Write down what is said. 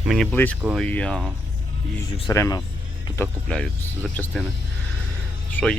Мені близько, і я їжджу все время тут, купляю запчастини. Що.